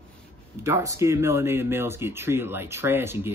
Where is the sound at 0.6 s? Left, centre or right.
Centre.